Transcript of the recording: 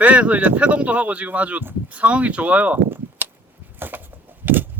배에서 이제 태동도 하고 지금 아주 상황이 좋아요.